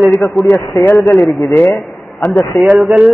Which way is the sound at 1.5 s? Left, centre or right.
Centre.